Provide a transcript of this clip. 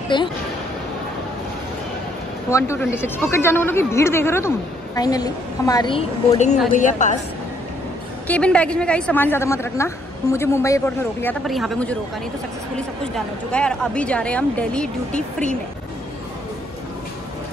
1 2 26 Phuket जाने वालों की भीड़ देख रहे हो तुम। फाइनली हमारी बोर्डिंग हो गई है पास। केबिन बैगेज में गाइस सामान ज़्यादा मत रखना। मुझे मुंबई एयरपोर्ट में रोक लिया था पर यहाँ पे मुझे रोका नहीं, तो सक्सेसफुली सब कुछ डन हो चुका है। और अभी जा रहे हैं हम दिल्ली ड्यूटी फ्री में।